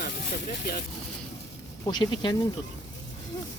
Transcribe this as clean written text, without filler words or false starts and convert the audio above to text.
Poşeti kendin tut.